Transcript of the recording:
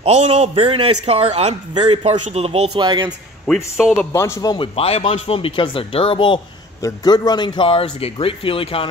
All in all, very nice car. I'm very partial to the Volkswagens. We've sold a bunch of them. We buy a bunch of them because they're durable. They're good running cars. They get great fuel economy.